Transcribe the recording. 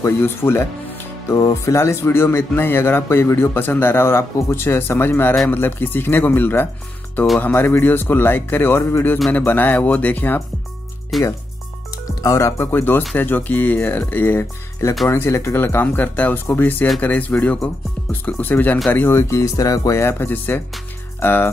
कोई यूज़फुल है। तो फिलहाल इस वीडियो में इतना ही। अगर आपको ये वीडियो पसंद आ रहा है और आपको कुछ समझ में आ रहा है, मतलब कि सीखने को मिल रहा है, तो हमारे वीडियोस को लाइक करें। और भी वीडियोस मैंने बनाया है वो देखें आप, ठीक है। और आपका कोई दोस्त है जो कि ये इलेक्ट्रॉनिक्स इलेक्ट्रिकल का काम करता है, उसको भी शेयर करें इस वीडियो को, उसे भी जानकारी होगी कि इस तरह का कोई ऐप है जिससे।